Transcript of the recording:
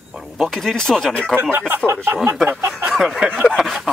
あれお化けデイリーストアじゃねえかお前。ストアでしょあれ。